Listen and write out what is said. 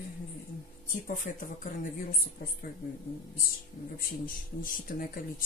Типов этого коронавируса просто вообще несчитанное количество.